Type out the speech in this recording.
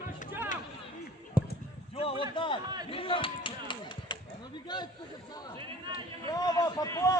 Все, вот так. Право, Попов!